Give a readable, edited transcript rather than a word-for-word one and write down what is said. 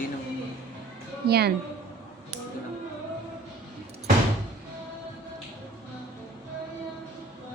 Yan.